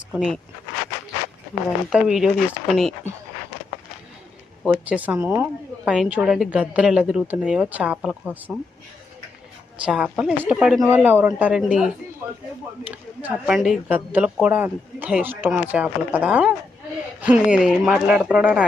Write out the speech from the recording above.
తీసుకుని అదంతా వీడియో తీసుకుని వచ్చేసాము. పైన చూడండి గద్దలు ఎలా తిరుగుతున్నాయో చేపల కోసం. చేపలు ఇష్టపడిన వాళ్ళు ఎవరుంటారండి చెప్పండి? గద్దలకు కూడా అంత ఇష్టం ఆ చేపలు కదా. నేనేం మాట్లాడుతున్నాడో.